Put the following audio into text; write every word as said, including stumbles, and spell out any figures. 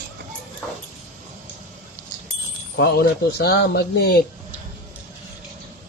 Kuhaon na to sa magnet.